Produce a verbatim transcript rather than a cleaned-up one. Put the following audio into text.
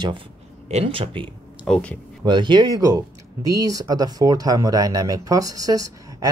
Of entropy. Okay, well, here you go. These are the four thermodynamic processes.